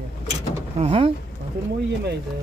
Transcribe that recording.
Aha. Motor moy yemaydi.